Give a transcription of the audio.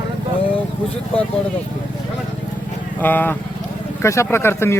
खुशीत पार पाडत असतो. कशा प्रकारचं नियोजन?